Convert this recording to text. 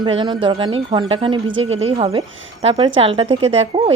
ভেজানোর দরকার নেই, ঘন্টাখানে ভিজে গেলেই হবে। তারপরে চালটা থেকে দেখো।